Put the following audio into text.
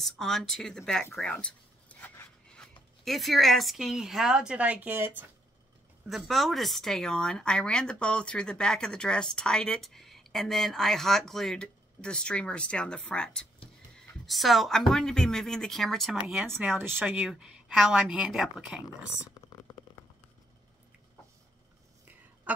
Onto the background. If you're asking, how did I get the bow to stay on? I ran the bow through the back of the dress, tied it, and then I hot glued the streamers down the front. So I'm going to be moving the camera to my hands now to show you how I'm hand appliquing this.